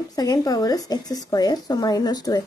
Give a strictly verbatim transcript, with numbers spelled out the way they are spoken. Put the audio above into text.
Second power is x square, so minus two x.